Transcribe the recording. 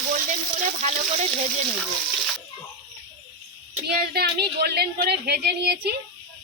Golden করে ভালো করে ভেজে নেব। পেঁয়াজটা আমি গোল্ডেন করে ভেজে নিয়েছি।